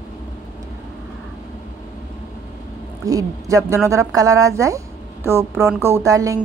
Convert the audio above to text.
फिर जब दोनों तरफ कलर आ जाए तो प्रॉन को उतार लेंगे।